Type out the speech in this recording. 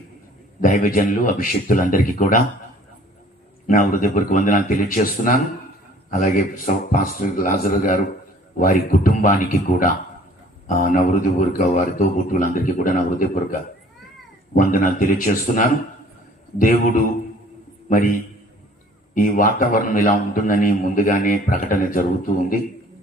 దైవజనులు, అభిషిక్తులందరికీ కూడా నా హృదయపూర్వక వందనాలు తెలియజేస్తున్నాను. అలాగే పాస్టర్ లాజర్ గారు వారి కుటుంబానికి కూడా నా హృదయపూర్వక, వారి తోబుట్టువులందరికీ కూడా నా హృదయపూర్వక వందనాలు తెలియజేస్తున్నాను. దేవుడు మరి ఈ వాతావరణం ఇలా ఉంటుందని ముందుగానే ప్రకటన జరుగుతూ ఉంది.